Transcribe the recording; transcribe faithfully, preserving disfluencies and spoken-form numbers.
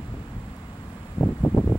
(no speech)